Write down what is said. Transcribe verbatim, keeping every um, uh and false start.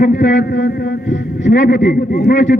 সংস্থার সভাপতি।